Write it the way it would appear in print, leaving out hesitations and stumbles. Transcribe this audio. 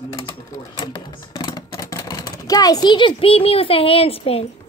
Guys, he just beat me with a hand spin.